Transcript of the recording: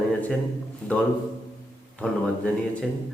জানিয়েছেন, দল ধন্যবাদ জানিয়েছেন।